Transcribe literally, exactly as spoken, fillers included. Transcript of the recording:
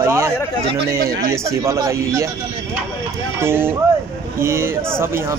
भाई हैं जिन्होंने ये सेवा लगाई हुई है। तो ये सब यहाँ।